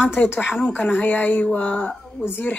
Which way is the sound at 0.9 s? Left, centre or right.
Left.